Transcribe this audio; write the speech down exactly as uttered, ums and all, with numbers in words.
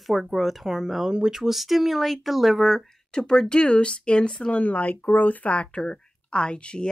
For growth hormone, which will stimulate the liver to produce insulin-like growth factor, I G